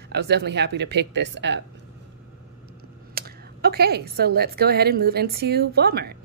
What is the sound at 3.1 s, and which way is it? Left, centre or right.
A woman's voice, right.